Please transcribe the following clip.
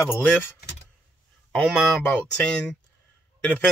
Have a lift on mine about 10. It depends.